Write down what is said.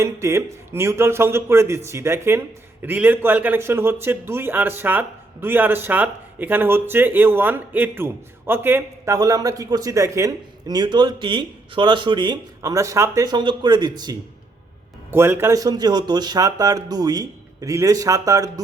পয়েন্টে নিউট্রাল সংযোগ করে দিচ্ছি। দেখেন রিলের কয়েল কানেকশন হচ্ছে 2 আর 7, 2 আর 7, এখানে হচ্ছে A1 A2। ওকে, তাহলে আমরা কি করছি দেখেন, নিউট্রালটি সরাসরি আমরা 7-এ সংযোগ করে দিচ্ছি। কয়েল কানেকশন যেহেতু 7 আর 2, রিলের 7 আর